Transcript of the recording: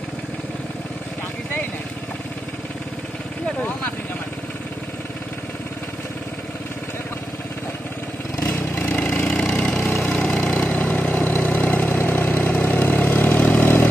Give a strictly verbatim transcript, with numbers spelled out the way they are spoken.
(no speech)